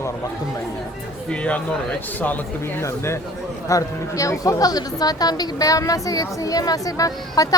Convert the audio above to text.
Var baktım ben ya. Güya Norveç, sağlıklı bilmem ne. Her türlü Ya ufak alırız zaten, bir beğenmezsek, hepsini yemezsek ben hatta.